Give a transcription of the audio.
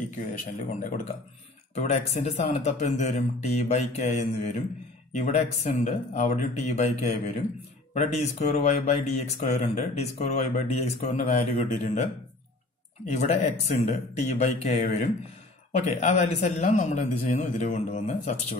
ഇക്വേഷനിൽ കൊണ്ടുപോയി കൊടുക്കാം. അപ്പോൾ ഇവിടെ എക്സിന്റെ സ്ഥാനത്ത് അപ്പോൾ എന്ത് വരും? T by K എന്ന് വരും. ഇവിടെ എക്സ് ഉണ്ട്, അവിടെ T by K വരും. ഇവിടെ d square y by d x square ഉണ്ട്. D square y by d x സ്ക്വയറിന്റെ വാല്യൂ കിട്ടിയിട്ടുണ്ട്. ഇവിടെ എക്സ് ഉണ്ട്, T by K വരും. ഓക്കെ, ആ വാല്യൂസ് എല്ലാം നമ്മൾ എന്ത് ചെയ്യുന്നു? ഇതിൽ കൊണ്ടുവന്ന് സബ്സ്റ്റിറ്റ്യൂട്ട്.